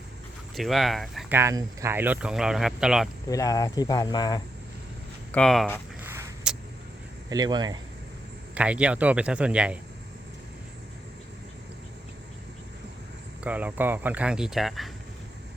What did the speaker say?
ถือว่าการขายรถของเรานะครับ ตลอดเวลาที่ผ่านมา ก็ จะเรียกว่าไง ขายเกียร์ออโต้ไปซะส่วนใหญ่ ก็เราก็ค่อนข้างที่จะ